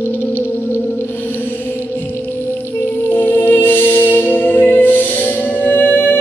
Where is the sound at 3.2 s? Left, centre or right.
Left.